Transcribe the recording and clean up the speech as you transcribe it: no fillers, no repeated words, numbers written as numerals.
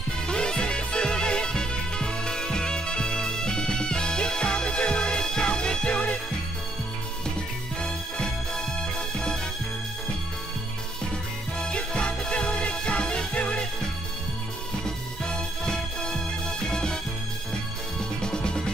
Music is soothing. You got me doing it, got me doing it. You got me doing it, got me doing it.